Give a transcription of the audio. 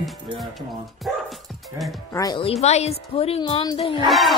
Yeah, come on. Okay. All right, Levi is putting on the hair.